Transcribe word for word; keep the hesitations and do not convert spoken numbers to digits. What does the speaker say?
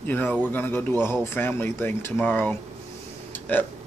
You know, we're gonna go do a whole family thing tomorrow at